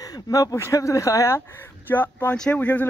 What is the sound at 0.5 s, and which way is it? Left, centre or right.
Speech, left.